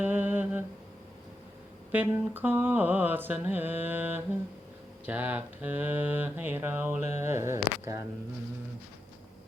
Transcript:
เป็นข้อเสนอ จากเธอให้เราเลิกกัน